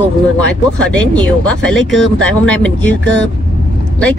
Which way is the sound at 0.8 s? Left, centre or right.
Centre.